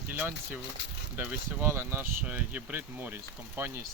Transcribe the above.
Ділянці, де висівали наш гібрид Моріс компанії.